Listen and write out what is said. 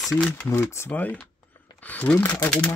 C02 Shrimp Aroma.